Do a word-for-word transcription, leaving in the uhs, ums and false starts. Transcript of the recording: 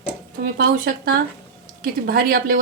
तुम्ही पाहू शकता किती भारी आपले.